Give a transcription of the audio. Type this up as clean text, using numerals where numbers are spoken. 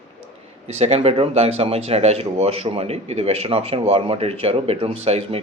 ఈ second bedroom, దానికి సంబంధించిన అటాచ్డ్ వాష్రూమ్ అండి. ఇది western option, wall mounted ఇచ్చారు. బెడ్రూమ్ సైజ్ మీకు.